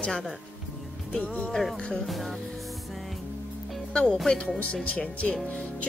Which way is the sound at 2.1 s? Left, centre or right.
Centre.